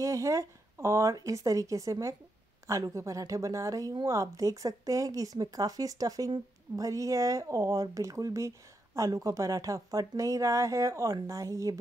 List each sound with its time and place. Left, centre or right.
0.0 s a woman's voice: right